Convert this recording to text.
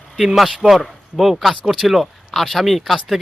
3 মাস পর বউ কাজ করছিল আর স্বামী কাজ থেকে।